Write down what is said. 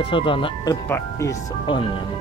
Saudana Upper East Onion.